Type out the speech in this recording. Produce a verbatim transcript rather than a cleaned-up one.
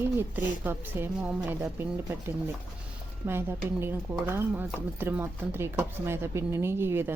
Three cups ఏమో మైదా పిండి పట్టింది. మైదా పిండిని కూడా మొత్తం త్రీ కప్స్ మైదా పిండిని ఈ విధంగా.